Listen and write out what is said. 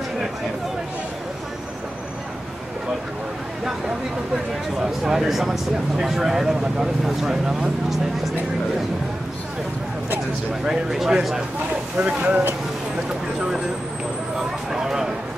Someone's picture right here. Just there, just there. Thanks, Mr. Wayne. Right here. Take a picture with you. All right.